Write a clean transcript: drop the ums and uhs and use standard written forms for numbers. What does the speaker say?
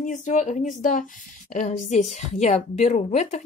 гнезда. Здесь я беру в это.